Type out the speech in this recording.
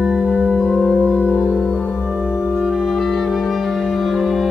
(no speech)